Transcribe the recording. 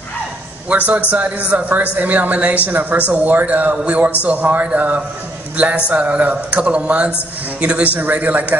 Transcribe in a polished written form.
We're so excited. This is our first Emmy nomination, our first award. We worked so hard last couple of months. Univision Radio, like.